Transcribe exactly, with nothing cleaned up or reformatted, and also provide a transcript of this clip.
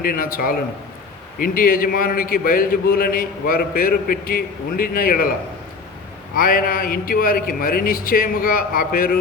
చాలును. ఇంటి యజమానునికి బయల్జెబూలని వారు పేరు పెట్టి ఉండిన యెడల ఆయన ఇంటి వారికి మరి నిశ్చయముగా ఆ పేరు.